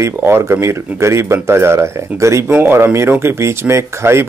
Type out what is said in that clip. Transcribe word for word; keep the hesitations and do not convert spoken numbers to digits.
और गमीर गरीब बनता जा रहा है। गरीबों और अमीरों के बीच में खाई।